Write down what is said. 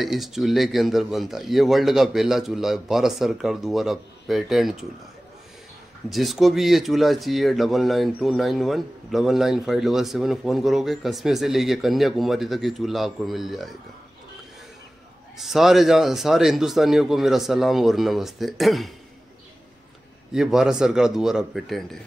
इस चूल्हे के अंदर बनता है। ये वर्ल्ड का पहला चूल्हा है, भारत सरकार द्वारा पेटेंट चूल्हा है। जिसको भी ये चूल्हा चाहिए 9929199577 फ़ोन करोगे, कश्मीर से लेके कन्याकुमारी तक ये चूल्हा आपको मिल जाएगा। सारे हिंदुस्तानियों को मेरा सलाम और नमस्ते। ये भारत सरकार द्वारा पेटेंट है।